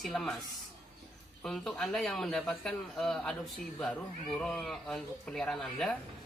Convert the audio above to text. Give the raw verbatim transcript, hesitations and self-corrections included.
Lemas. Untuk Anda yang mendapatkan uh, adopsi baru burung untuk peliharaan Anda,